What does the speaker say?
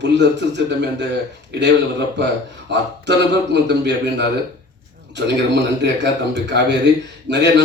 புல்லு சிரிச்சு தம்பி அந்த இடைவெளி வர்றப்ப அத்தனை பேருக்கும் தம்பி அப்படின்றாரு. சொன்னீங்க. ரொம்ப நன்றி அக்கா. தம்பி காவேரி நிறைய.